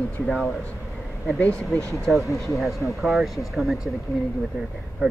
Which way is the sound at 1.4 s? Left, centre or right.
Centre.